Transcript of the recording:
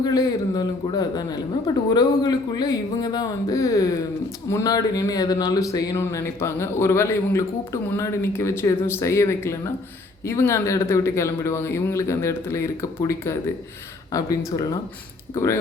இருந்தாலும் கூட அதான் நிலைமை. பட் உறவுகளுக்குள்ளே இவங்க தான் வந்து முன்னாடி நின்று எதனாலும் செய்யணும்னு நினைப்பாங்க. ஒரு வேளை இவங்களை கூப்பிட்டு முன்னாடி நிற்க வச்சு எதுவும் செய்ய வைக்கலைன்னா இவங்க அந்த இடத்த விட்டு கிளம்பிடுவாங்க. இவங்களுக்கு அந்த இடத்துல இருக்க பிடிக்காது அப்படின்னு சொல்லலாம். அதுக்கப்புறம்.